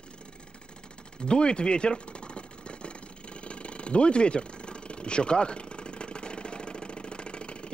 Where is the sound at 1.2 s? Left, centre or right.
Left.